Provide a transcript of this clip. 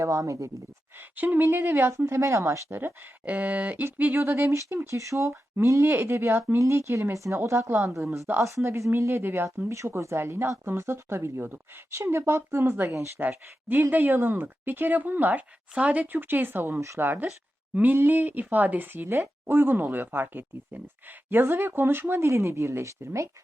Devam edebiliriz. Şimdi Milli Edebiyat'ın temel amaçları, ilk videoda demiştim ki şu milli edebiyat, milli kelimesine odaklandığımızda aslında biz milli edebiyatın birçok özelliğini aklımızda tutabiliyorduk. Şimdi baktığımızda gençler, dilde yalınlık. Bir kere bunlar sade Türkçeyi savunmuşlardır. Milli ifadesiyle uygun oluyor fark ettiyseniz. Yazı ve konuşma dilini birleştirmek.